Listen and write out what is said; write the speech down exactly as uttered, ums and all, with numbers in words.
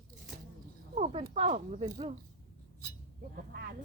หมูเป็นป่องหรือเป็นปลูก เดี๋ยวก็พา